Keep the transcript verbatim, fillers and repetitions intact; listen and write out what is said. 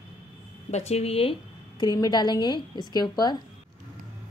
बची हुई क्रीम भी डालेंगे इसके ऊपर।